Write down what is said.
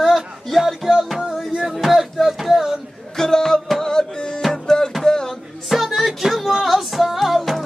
Yar geleyim mektepten, kravatı ipekten, seni kim alsa.